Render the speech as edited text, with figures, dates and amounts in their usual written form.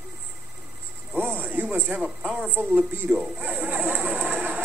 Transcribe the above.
Boy, you must have a powerful libido.